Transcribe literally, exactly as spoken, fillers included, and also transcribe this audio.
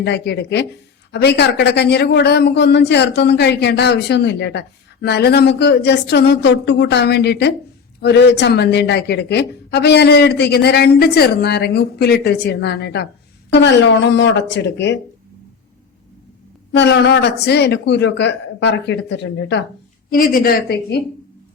ഉണ്ടാക്കിയെടുക്കുക. അപ്പൊ ഈ കർക്കിടക്കഞ്ഞിയുടെ കൂടെ നമുക്കൊന്നും ചേർത്തൊന്നും കഴിക്കേണ്ട ആവശ്യമൊന്നുമില്ല കേട്ടോ. എന്നാലും നമുക്ക് ജസ്റ്റ് ഒന്ന് തൊട്ട് കൂട്ടാൻ വേണ്ടിയിട്ട് ഒരു ചമ്മന്തി ഉണ്ടാക്കിയെടുക്കുക. അപ്പൊ ഞാൻ എടുത്തിരിക്കുന്ന രണ്ട് ചെറുനാരങ്ങ ഉപ്പിലിട്ട് വെച്ചിരുന്നതാണ് കേട്ടോ. അപ്പൊ നല്ലോണം ഒന്ന് ഉടച്ചെടുക്കുക. നല്ലോണം ഉടച്ച് അതിന്റെ കുരുവൊക്കെ പറക്കിയെടുത്തിട്ടുണ്ട് കേട്ടോ. ഇനി ഇതിന്റെ അകത്തേക്ക്